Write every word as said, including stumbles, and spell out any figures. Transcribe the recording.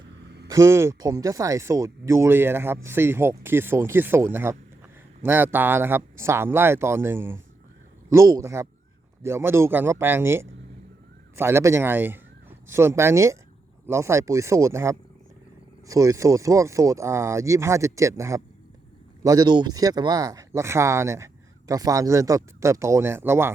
คือผมจะใส่สูตรยูเรียนะครับ สี่หกขีดศูนย์ขีดศูนย์นะครับ ในอัตรานะครับสามไร่ต่อหนึ่ง ลูกนะครับ เดี๋ยวมาดูกันว่าแปลงนี้ ใส่แล้วเป็นยังไง ส่วนแปลงนี้ เราใส่ปุ๋ยสูตรนะครับ สูตรสูตรพวกสูตรอ่ายี่ห้าเจ็ดเจ็ดนะครับ เราจะดูเทียบกันว่าราคาเนี่ยกับฟาร์มเจริญเติบโตเนี่ยระหว่าง